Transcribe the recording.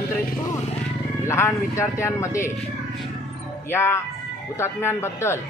नियंत्रित करून लहान विद्यार्थ्यांमध्ये या हुतात्म्यांबद्दल.